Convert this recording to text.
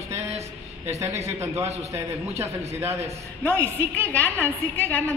Ustedes, está el éxito en todas ustedes. Muchas felicidades. No, y sí que ganan, sí que ganan.